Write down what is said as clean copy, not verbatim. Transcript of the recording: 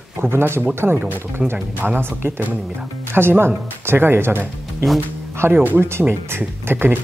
구분하지 못하는 경우도 굉장히 많았었기 때문입니다. 하지만 제가 예전에 이 하리오 울티메이트 테크닉.